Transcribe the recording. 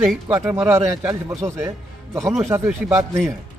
ही quarter में रह रहे हैं 40 वर्षों से, तो हम लोग साथ ऐसी बात नहीं है।